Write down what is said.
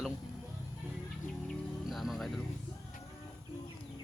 Talong. Na mga kaidol.